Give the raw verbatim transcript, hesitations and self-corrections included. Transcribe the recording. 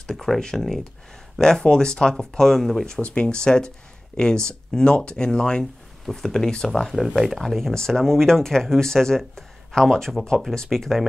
The creation need. Therefore, this type of poem which was being said is not in line with the beliefs of Ahlul Bayt alayhim as-salam. We don't care who says it, how much of a popular speaker they may.